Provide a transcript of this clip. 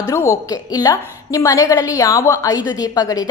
Okay, ಇಲ್ಲ ನಿಮ್ಮ ಮನೆಗಳಲ್ಲಿ ಯಾವ 5 ದೀಪಗಳಿದೆ.